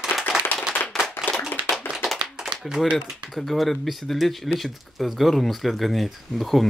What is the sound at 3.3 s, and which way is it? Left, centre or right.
Speech, centre.